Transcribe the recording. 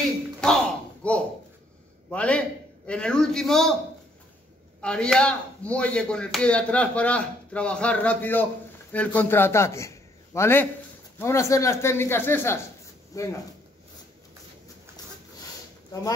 ¡Pam! Go. ¿Vale? En el último haría muelle con el pie de atrás para trabajar rápido el contraataque. ¿Vale? Vamos a hacer las técnicas esas. Venga.